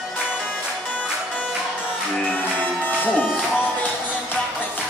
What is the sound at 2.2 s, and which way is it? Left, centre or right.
Music, left.